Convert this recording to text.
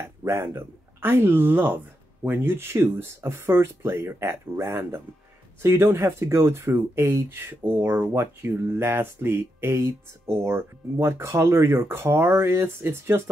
At random. I love when you choose a first player at random. So you don't have to go through age or what you lastly ate or what color your car is. It's just